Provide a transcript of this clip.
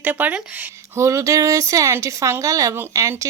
পারেন। হলুদে রয়েছে অ্যান্টিফাঙ্গাল এবং অ্যান্টি